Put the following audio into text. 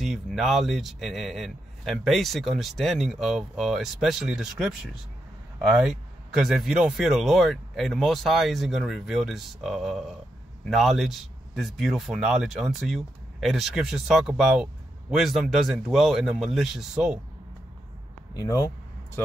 Knowledge and basic understanding of especially the scriptures. All right, because if you don't fear the Lord, hey, the Most High isn't going to reveal this knowledge, this beautiful knowledge unto you. Hey, the scriptures talk about wisdom doesn't dwell in a malicious soul, you know?